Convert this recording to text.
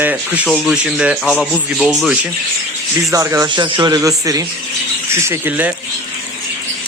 Kış olduğu için de hava buz gibi olduğu için biz de arkadaşlar şöyle göstereyim. Şu şekilde.